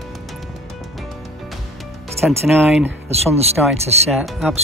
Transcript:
It's 10 to 9, the sun's starting to set.